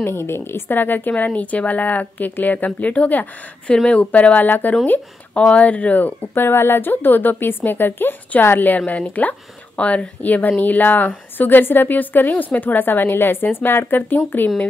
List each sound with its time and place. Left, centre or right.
0.0 s speech: left
3.6 s speech: centre
4.1 s speech: left
5.3 s speech: left
6.3 s a woman's voice: left